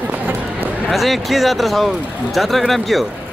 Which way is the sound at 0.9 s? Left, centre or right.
Centre.